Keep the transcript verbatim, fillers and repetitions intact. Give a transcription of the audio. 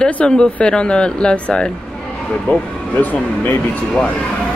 This one will fit on the left side. They both. This one may be too wide.